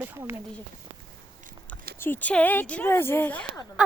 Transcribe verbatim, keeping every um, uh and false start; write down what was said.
Olmuyor diyecek. Çiçek böcek.